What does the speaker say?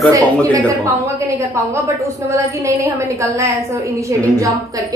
कर पाऊंगा कि नहीं कर पाऊंगा, बट उसने बोला कि नहीं नहीं हमें निकलना है, ऐसा इनिशिएटिव जंप करके।